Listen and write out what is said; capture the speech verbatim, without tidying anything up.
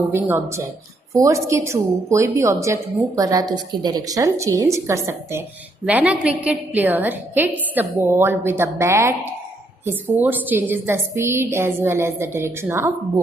Moving object. Force के through कोई भी ऑब्जेक्ट मूव कर रहा है तो उसकी डायरेक्शन चेंज कर सकते हैं। When a cricket player hits the ball with a bat, his force changes the speed as well as the direction of ball.